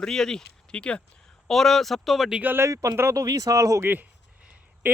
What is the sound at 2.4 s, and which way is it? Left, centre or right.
Speech, right.